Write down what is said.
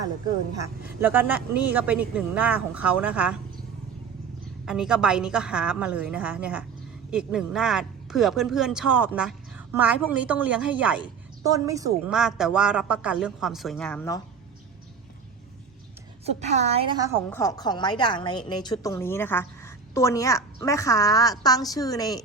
เหลือเกินค่ะ แล้วก็นี่ก็เป็นอีกหนึ่งหน้าของเขานะคะ อันนี้ก็ใบนี้ก็ฮาร์ปมาเลยนะคะเนี่ยค่ะ อีกหนึ่งหน้าเผื่อเพื่อนๆชอบนะ ไม้พวกนี้ต้องเลี้ยงให้ใหญ่ ต้นไม่สูงมากแต่ว่ารับประกันเรื่องความสวยงามเนาะ สุดท้ายนะคะของไม้ด่างในชุดตรงนี้นะคะ ตัวนี้แม่ค้าตั้งชื่อใน